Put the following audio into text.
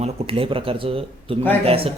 तुम्हाला कुठल्याही प्रकारचं तुम्ही म्हणताय असं.